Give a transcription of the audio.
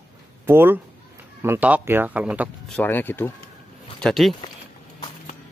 Full mentok ya, kalau mentok suaranya gitu. Jadi.